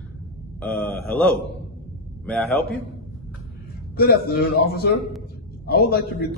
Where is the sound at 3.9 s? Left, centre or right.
Left.